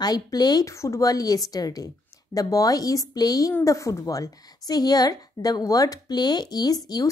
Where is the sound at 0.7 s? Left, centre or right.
Left.